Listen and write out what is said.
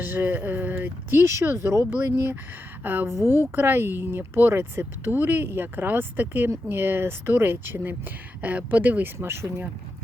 Ті, що зроблені в Україні по рецептурі якраз таки з Туреччини. Подивись, Машуня.